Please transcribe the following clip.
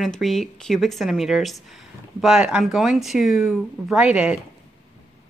3 cubic centimeters, but I'm going to write it.